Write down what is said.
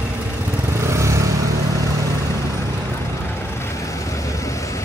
(no speech)